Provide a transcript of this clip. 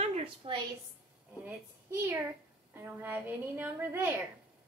Hundreds place, and it's here. I don't have any number there.